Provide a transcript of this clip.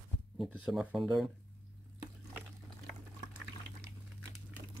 Need to set my phone down.